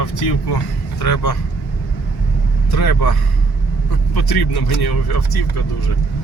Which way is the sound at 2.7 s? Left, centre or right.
Left.